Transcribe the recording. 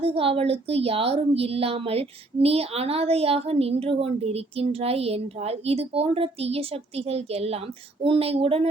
பாதுகாவலுக்கு யாரும் இல்லாமல் நீ அனாதையாக நின்று கொண்டிருக்கின்றாய் என்றால் இது போன்ற தீய சக்திகள் எல்லாம் உன்னை.